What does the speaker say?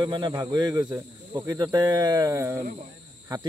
মানে ভাগৰিয়ে গৈছে। প্ৰকৃততে হাতী।